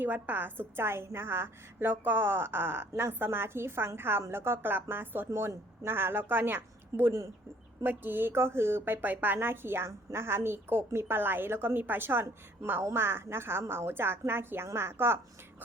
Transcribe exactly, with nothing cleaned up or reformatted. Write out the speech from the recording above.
ที่วัดป่าสุขใจนะคะ แล้วก็อ่านั่งสมาธิฟังธรรม แล้วก็กลับมาสวดมนต์นะคะ แล้วก็เนี่ยบุญเมื่อกี้ก็คือไปปล่อยปลาหน้าเขียงนะคะ มีกบมีปลาไหล แล้วก็มีปลาช่อนเหมามานะคะ เหมาจากหน้าเขียงมาก็